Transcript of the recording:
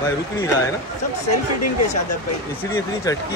भाई रुक नहीं रहा है ना, सब सेल्फ फीडिंग के शादाब भाई, इसीलिए इतनी चटकी।